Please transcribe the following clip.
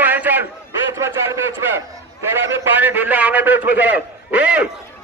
चल बीच में, चल बीच में, तेरा भी पानी ढीला होना, बीच में चलो।